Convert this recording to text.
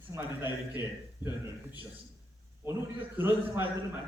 생활이다 이렇게 표현을 해주셨습니다. 오늘 우리가 그런 생활들을 많이